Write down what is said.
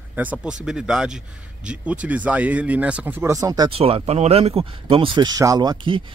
Essa possibilidade de utilizar ele nessa configuração, teto solar panorâmico. Vamos fechá-lo aqui.